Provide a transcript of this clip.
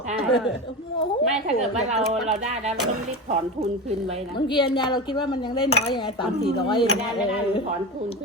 ใช่ ไม่ถ้าเกิดว่าเราได้แล้วเราต้องรีบถอนทุนคืนไว้นะ บางทีอันยาเราคิดว่ามันยังได้น้อยยังไง300-400 ไม่ได้ไม่ได้หนูถอนทุน